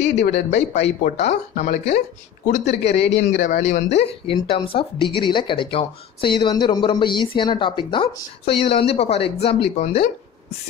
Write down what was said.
Divided by by போட்டால் நம்மளுக்கு கொடுத்துருக்க ரேடியன்கிற வேல்யூ வந்து in terms of டிகிரியில் கிடைக்கும். ஸோ இது வந்து ரொம்ப ரொம்ப ஈஸியான டாபிக் தான். ஸோ இதில் வந்து இப்போ ஃபார் எக்ஸாம்பிள் இப்போ வந்து